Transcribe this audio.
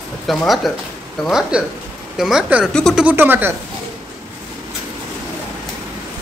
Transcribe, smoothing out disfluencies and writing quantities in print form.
टमाटर टमाटर टमाटर, टुपुर टुपुर टमाटर।